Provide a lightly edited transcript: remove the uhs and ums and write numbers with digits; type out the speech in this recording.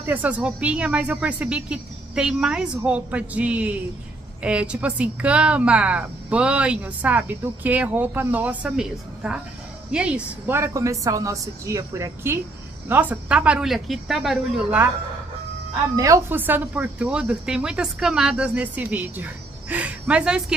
Tem essas roupinhas, mas eu percebi que tem mais roupa de, tipo assim, cama, banho, sabe? Do que roupa nossa mesmo, tá? E é isso, bora começar o nosso dia por aqui. Nossa, tá barulho aqui, tá barulho lá. A Mel fuçando por tudo, tem muitas camadas nesse vídeo. Mas não esqueça.